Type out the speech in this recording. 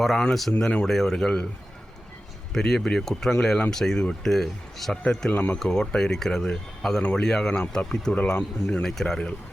தவறான சிந்தனை உடையவர்கள் பெரிய பெரிய குற்றங்களை எல்லாம் செய்துவிட்டு சட்டத்தில் நமக்கு ஓட்டை இருக்கிறது, அதன் வழியாக நாம் தப்பித்து விடலாம் என்று நினைக்கிறார்கள்.